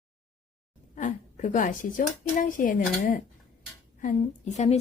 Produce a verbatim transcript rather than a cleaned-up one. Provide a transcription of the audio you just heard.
아, 그거 아시죠? 휘낭시에는 한 이, 삼 일.